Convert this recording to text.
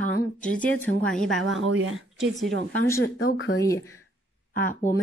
行直接存款100万欧元，这几种方式都可以啊。我们。